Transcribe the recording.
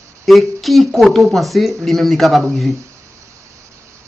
E ki kote w panse li menm li kapab rive?